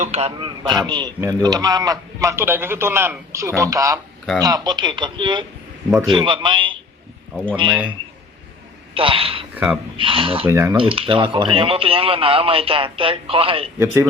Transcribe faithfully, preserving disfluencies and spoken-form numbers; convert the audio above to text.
ยวกันบาดนี้ แม่นอยู่ อาตมามักมักตัวใดก็คือตัวนั้นซื้อบ่กลับ ครับ ถ้าบ่ถือก็คือ บ่ถือ ซื้องวดใหม่ เอาหมดไหม จ้ะ ครับบ่เป็นหยังเนาะแต่ว่าขอให้ ยังบ่เป็นหยังว่าหนาใหม่จ้ะแต่ขอให้ เอฟ ซี.